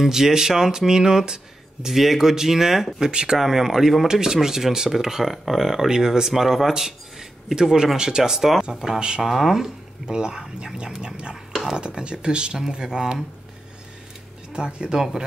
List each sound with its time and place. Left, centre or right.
0.0 s speech: centre
9.3 s speech: centre
14.5 s speech: centre